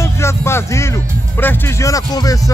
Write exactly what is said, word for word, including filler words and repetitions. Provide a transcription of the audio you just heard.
José Basílio, prestigiando a convenção.